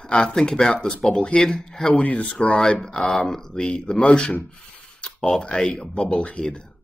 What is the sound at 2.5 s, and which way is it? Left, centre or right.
Speech, centre.